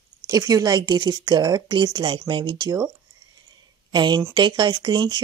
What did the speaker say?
If you like this skirt, please like my video and take a screenshot.